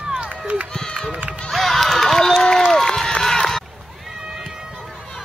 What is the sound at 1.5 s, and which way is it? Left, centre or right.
Run, centre.